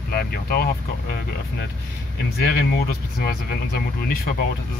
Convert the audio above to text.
Bleiben die auch dauerhaft geöffnet. Im Serienmodus, beziehungsweise wenn unser Modul nicht verbaut ist, ist